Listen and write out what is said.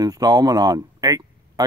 Installment on 8. I